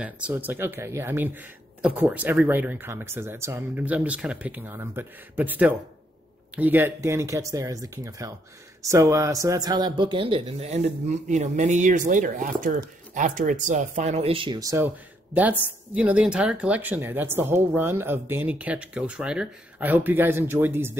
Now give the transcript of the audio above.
So it's like, okay, yeah, I mean, of course, every writer in comics says that. So I'm just kind of picking on him, but still, you get Danny Ketch there as the King of Hell. So that's how that book ended, and it ended, you know, many years later after its final issue. So that's, you know, the entire collection there. That's the whole run of Danny Ketch Ghost Rider. I hope you guys enjoyed these